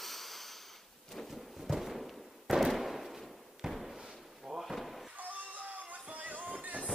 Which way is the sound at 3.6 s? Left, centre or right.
Right.